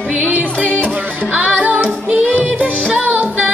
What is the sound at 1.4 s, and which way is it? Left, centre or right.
Music, right.